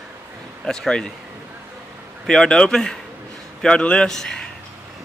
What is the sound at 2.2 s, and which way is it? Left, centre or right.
Speech, centre.